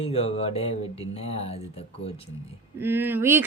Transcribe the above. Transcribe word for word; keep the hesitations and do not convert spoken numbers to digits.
ఒకటే పెట్టినా అది తక్కువ వచ్చింది. వీక్.